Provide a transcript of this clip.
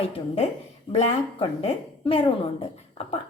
White ഉണ്ട്, black ഉണ്ട്, maroon ഉണ്ട്. അപ്പം